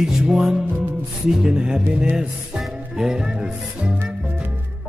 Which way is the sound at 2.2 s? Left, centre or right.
Centre.